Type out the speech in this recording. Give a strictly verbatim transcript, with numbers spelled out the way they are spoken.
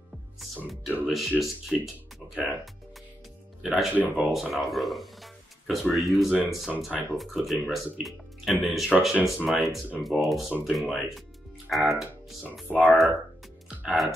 some delicious cake, okay? It actually involves an algorithm because we're using some type of cooking recipe. And the instructions might involve something like add some flour, add